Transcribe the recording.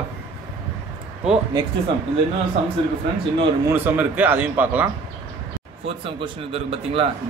இப்போது next sum, இது இன்னொரு சம்ஸ் இருக்குது ஃப்ரெண்ட்ஸ், இன்னும் ஒரு 3 சம் இருக்குது, அதையும் பார்க்கலாம். Fourth some question இது இருக்குது பார்த்தீங்களா?